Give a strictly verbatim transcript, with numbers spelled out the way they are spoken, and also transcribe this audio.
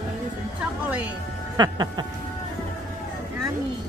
Chocolate. Yummy.